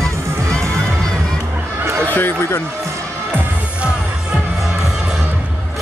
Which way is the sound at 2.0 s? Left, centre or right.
Left.